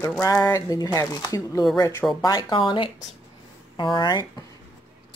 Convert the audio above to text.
The ride. Then you have your cute little retro bike on it. All right.